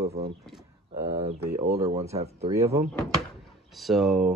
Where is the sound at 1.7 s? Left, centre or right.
Centre.